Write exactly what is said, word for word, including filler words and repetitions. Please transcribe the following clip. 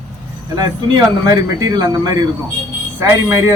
ஏன்னா துணி அந்த மாதிரி மெட்டீரியல் அந்த மாதிரி இருக்கும். சாரி மாதிரியே.